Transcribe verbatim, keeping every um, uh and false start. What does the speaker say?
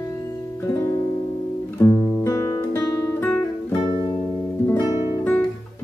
(no speech)